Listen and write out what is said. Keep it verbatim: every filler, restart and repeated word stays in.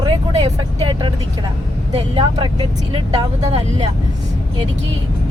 കുറേ കൂടെ എഫക്റ്റ് ആയിട്ടാണ് നിൽക്കണം. ഇതെല്ലാ പ്രഗ്നൻസിയിലും ഉണ്ടാവുന്നതല്ല. എനിക്ക്.